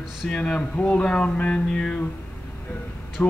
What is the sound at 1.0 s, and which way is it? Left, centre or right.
Music, centre.